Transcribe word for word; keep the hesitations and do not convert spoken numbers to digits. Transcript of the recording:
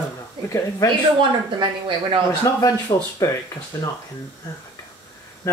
No. We get Either one of them anyway, we know that. Well, it's not Vengeful Spirit because they're not in. There we go.